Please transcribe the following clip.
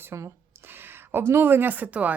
Всьому. Обнулення ситуації.